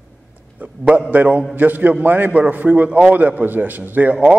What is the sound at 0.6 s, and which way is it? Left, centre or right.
A man's voice, right.